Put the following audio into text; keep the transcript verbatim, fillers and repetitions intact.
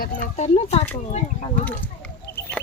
એટલે અત્યારે ન ટાંકો ખાલી.